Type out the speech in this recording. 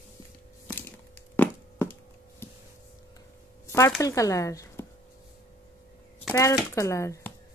Purple colour, parrot colour.